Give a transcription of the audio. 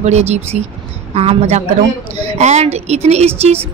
बड़ी अजीब सी, हाँ मजाक कर रहा हूँ। एंड इतनी इस चीज़।